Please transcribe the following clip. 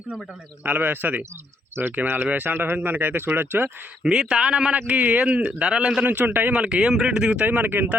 కిలోమీటర్లు అవుతుంది. 40 వస్తుంది. ఓకే, 40 వస్తుంది అంటే ఫ్రెండ్స్ మనకైతే చూడొచ్చు. మీ తాన మనకి ఏం ధరలు ఎంత నుంచి ఉంటాయి, మనకి ఏం రేటు దిగుతాయి, మనకి ఎంత?